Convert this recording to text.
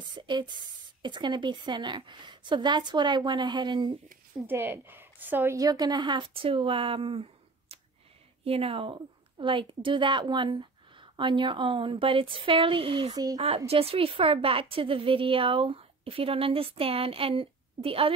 It's going to be thinner. So that's what I went ahead and did. So you're going to have to, like do that one on your own, but it's fairly easy. Just refer back to the video if you don't understand. And the other